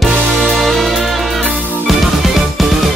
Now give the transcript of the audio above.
(no speech)